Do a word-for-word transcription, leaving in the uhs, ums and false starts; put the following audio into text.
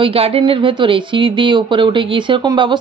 ওই গার্ডেনের ভেতরেই সিঁড়ি দিয়ে ওপরে উঠে গিয়ে সেরকম ব্যবস্থা।